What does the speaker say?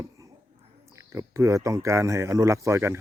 ก็เพื่อต้องการให้อนุรักษ์ซอยกัน